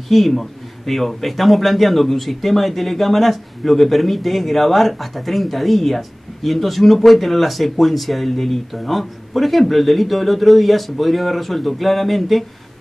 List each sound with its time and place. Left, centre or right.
0.1 s speech: centre